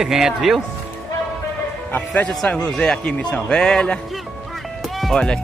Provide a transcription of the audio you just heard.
Gente, viu? A festa de São José aqui em Missão Velha. Olha.